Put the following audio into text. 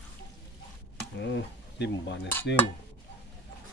เอา ซิมบาดนี้ ซิม